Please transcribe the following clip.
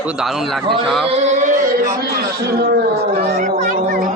খুব দারুণ লাগছে সব।